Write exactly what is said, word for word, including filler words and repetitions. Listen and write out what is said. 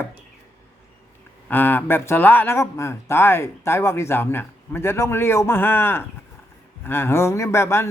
อ่าแบบสระนะครับอ่าใต้ใต้วรรคที่สามเนี่ย มันจะต้องเลี้ยวมาหา อ่าเฮิงนี่แบบอัน